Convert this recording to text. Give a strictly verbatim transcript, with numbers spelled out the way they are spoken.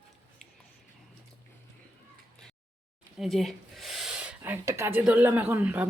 এই যে আরেকটা কাজে ধরলাম এখন।